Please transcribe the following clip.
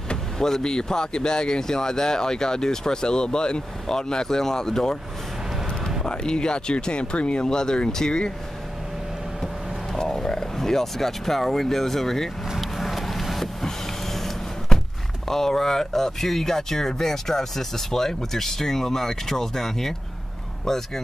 Whether it be your pocket bag, anything like that, all you gotta do is press that little button, automatically unlock the door. All right, you got your tan premium leather interior. All right, you also got your power windows over here. All right, up here you got your advanced drive assist display with your steering wheel mounted controls down here. What it's going